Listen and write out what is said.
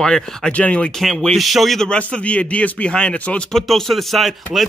I genuinely can't wait to show you the rest of the ideas behind it. So let's put those to the side. Let's